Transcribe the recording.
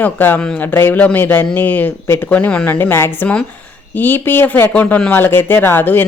ఒక డ్రైవ్లో మీరు అన్నీ పెట్టుకొని ఉండండి. Maximum EPF account ఉన్న వాళ్ళకైతే రాదు.